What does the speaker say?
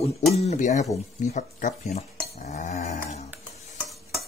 อุ่นๆ ไปครับผม มีผักกับเหียเนาะ